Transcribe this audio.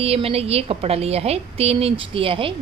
ये मैंने ये कपड़ा लिया है, 3 इंच लिया है।